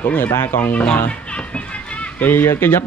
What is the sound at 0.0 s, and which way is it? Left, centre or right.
Speech, left.